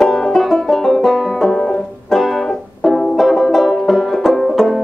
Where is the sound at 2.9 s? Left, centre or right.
Centre.